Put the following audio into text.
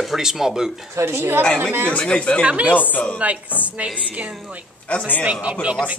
A pretty small boot. Cut his hair. Hey, we can get a snake skin belt though. Like snake skin, like that's hell. I put on my.